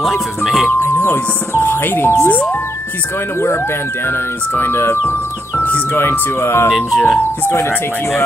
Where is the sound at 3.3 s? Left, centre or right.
Left.